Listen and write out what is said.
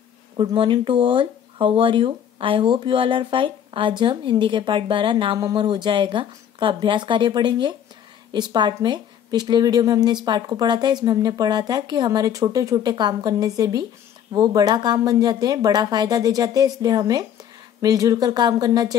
Good morning to all, how are you? I hope you all are fine. आज हम हिंदी के पाठ 12 नाम अमर हो जाएगा का अभ्यास कार्य पढ़ेंगे। इस पाठ में पिछले वीडियो में हमने इस पाठ को पढ़ा था। इसमें हमने पढ़ा था कि हमारे छोटे छोटे काम करने से भी वो बड़ा काम बन जाते हैं, बड़ा फायदा दे जाते हैं, इसलिए हमें मिलजुल कर काम करना चाहिए।